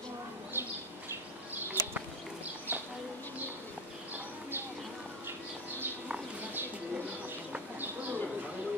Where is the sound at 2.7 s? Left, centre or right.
Right.